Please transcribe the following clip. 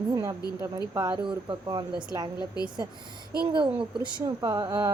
அப்படின்ற மாதிரி பாரு ஒரு பக்கம் அந்த ஸ்லாங்கில் பேச, இங்கே உங்கள் புருஷன்.